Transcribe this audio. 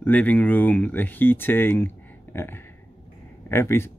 living room, the heating,